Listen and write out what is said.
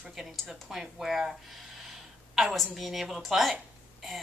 We're getting to the point where I wasn't being able to play.